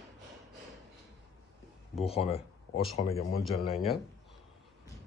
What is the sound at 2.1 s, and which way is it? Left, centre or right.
Speech, left.